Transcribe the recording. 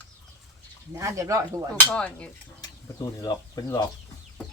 นะเรียบร้อยหัว ถูกข้ออย่างนี้ ประตูนี่ล็อกเป็นล็อก